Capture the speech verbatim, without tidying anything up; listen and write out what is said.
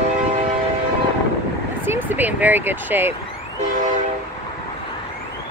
It seems to be in very good shape.